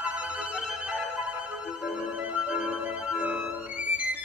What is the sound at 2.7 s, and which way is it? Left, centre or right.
Music, right.